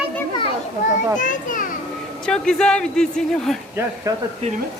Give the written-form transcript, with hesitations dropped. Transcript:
Çok güzel bir deseni var. Gel Çağatay tut elimi.